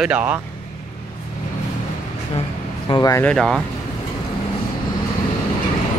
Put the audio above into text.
Lưới đỏ. Màu vàng lưới đỏ.